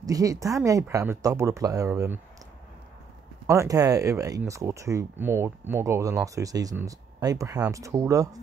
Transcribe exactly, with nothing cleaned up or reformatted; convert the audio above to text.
He, Tammy Abraham is double the player of him. I don't care if he can score two more more goals in the last two seasons. Abraham's taller.